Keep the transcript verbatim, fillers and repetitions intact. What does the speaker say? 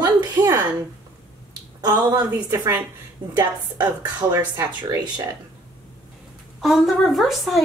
One pan, all of these different depths of color saturation. On the reverse side,